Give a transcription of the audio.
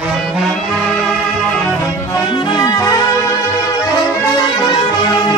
(no speech)